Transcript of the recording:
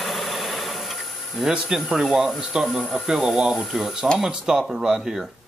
Yeah, it's getting pretty wild. It's starting to, I feel a wobble to it. So I'm going to stop it right here.